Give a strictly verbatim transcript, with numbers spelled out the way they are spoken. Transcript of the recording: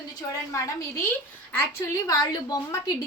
చూడండి మేడం. ఇది యాక్చువల్లీ వాళ్ళు బొమ్మకి.